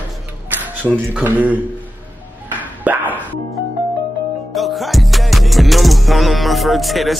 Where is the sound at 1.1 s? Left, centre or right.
Right.